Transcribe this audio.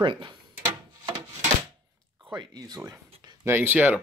Print quite easily. Now you can see I had a